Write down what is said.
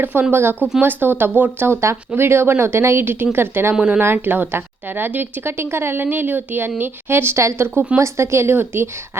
Headphone बघा खूप मस्त होता, बोटचा होता. व्हिडिओ बनवते ना, एडिटिंग करते ना, म्हणून आणला होता. तर अद्विकची कटिंग करायला नेली होती आणि हेअरस्टाईल तर खूप मस्त केली होती.